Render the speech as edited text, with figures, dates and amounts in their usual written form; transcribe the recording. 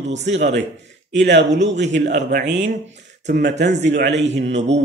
صغره إلى بلوغه 40، ثم تنزل عليه النبوة.